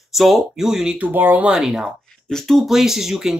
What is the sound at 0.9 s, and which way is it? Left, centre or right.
Speech, right.